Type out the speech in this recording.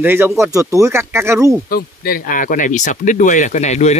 Thấy giống con chuột túi kangaroo. Không, đây à, con này bị sập đứt đuôi là con này đuôi.